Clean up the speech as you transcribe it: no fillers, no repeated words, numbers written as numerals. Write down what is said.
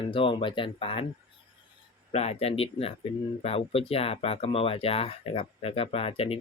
ารย์ทองพระอาจารย์ปาน พระอาจารย์ดิษนะเป็นพระอุปัชฌาย์พระกรรมวาจานะครับแล้วก็พระอาจารย์ดิษ